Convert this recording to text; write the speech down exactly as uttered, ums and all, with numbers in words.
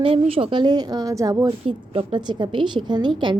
আমি সকালে যাবো আর কি ডক্টর চেক আপে, সেখানেই।